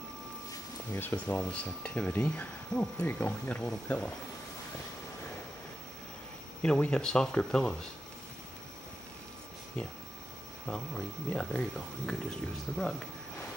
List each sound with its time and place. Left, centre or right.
0.9 s speech: left
6.9 s speech: centre
9.8 s speech: centre